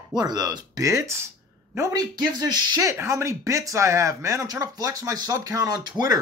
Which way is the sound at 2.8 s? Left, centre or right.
Right.